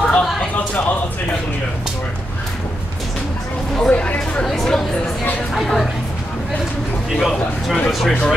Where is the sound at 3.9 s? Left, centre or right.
Left.